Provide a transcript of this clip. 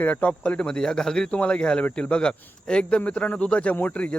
Top क्वालिटीमध्ये या घागरी तुम्हाला घ्यायला भेटतील. बघा, एकदम मित्रांनो, दुधाच्या मोटरी.